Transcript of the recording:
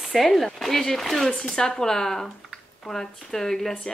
Sel. Et j'ai pris aussi ça pour la petite glacière.